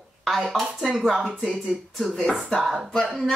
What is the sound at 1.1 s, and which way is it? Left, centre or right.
Speech, centre.